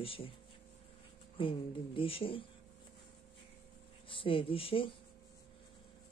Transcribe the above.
15, 16.